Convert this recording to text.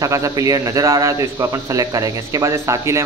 खासा प्लेयर नजर आ रहा है, तो इसको अपन सेलेक्ट करेंगे। इसके बाद है शाकिल।